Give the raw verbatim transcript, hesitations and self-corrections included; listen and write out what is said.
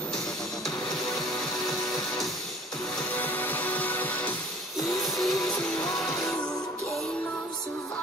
This is a wild game of survival.